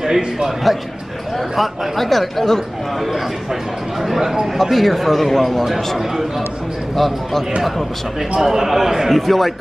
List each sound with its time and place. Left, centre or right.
0.0 s a man's voice: centre
1.6 s speech: centre
4.0 s a man's voice: centre
4.6 s a man's voice: centre
8.4 s a man's voice: centre
9.1 s speech: centre